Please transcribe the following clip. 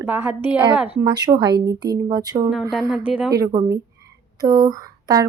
বা হাত দিয়ে আবার এক মাসও হয়নি, 3 বছর নাও, ডান হাত দিয়ে দাও। এরকমই। তো তার।